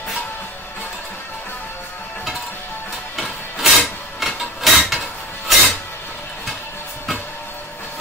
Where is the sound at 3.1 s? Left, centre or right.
Centre.